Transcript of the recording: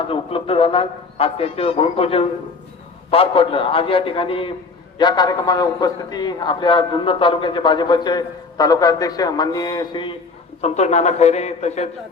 आज उपलब्ध झाला. आज त्याचे भूमिपूजन पार पडलं. आज या ठिकाणी या कार्यक्रमाला उपस्थिती आपल्या जुन्नर तालुक्याचे भाजपचे तालुका अध्यक्ष माननीय श्री संतोष नाना खैरे, तसेच.